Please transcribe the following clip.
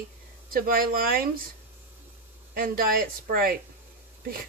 To buy limes and Diet Sprite.